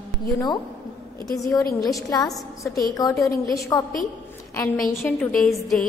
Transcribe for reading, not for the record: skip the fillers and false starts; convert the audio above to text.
You know, it is your English class, so take out your English copy and mention today's date.